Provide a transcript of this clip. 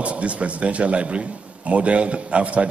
This presidential library, modeled after